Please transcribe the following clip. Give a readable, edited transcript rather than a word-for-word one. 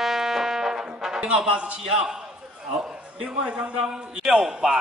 编号87号。好，另外刚刚600。